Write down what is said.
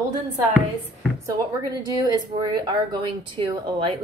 Golden size. So what we're gonna do is we are going to lightly